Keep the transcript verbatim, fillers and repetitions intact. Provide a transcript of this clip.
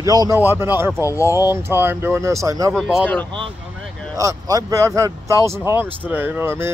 Y'all know I've been out here for a long time doing this. I never bother. Honk on that guy. I, I've, I've had a thousand honks today, you know what I mean?